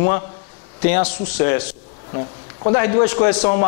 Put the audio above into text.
Uma tenha sucesso, né? Quando as duas coisas são